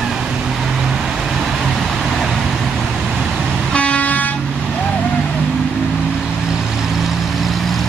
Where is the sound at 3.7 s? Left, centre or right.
Centre.